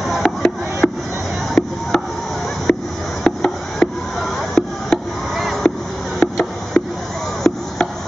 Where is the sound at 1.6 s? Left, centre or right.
Left.